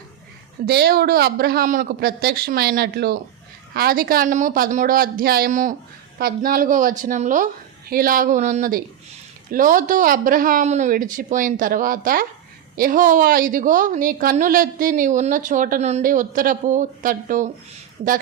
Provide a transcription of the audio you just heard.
దేవుడు అబ్రహామునకు ప్రత్యక్షమైనట్లు ఆదికాండము 13వ అధ్యాయము 14వ వచనంలో ఇలాగునున్నది. లోతు అబ్రహామును విడిచిపోయిన తర్వాత యెహోవా, ఇదిగో నీ కన్నులెత్తి నీ ఉన్న చోట నుండి ఉత్తరపు తట్టు.